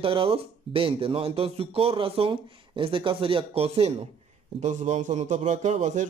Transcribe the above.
Grados, 20, ¿no? Entonces su corrazón en este caso sería coseno. Entonces vamos a anotar por acá, va a ser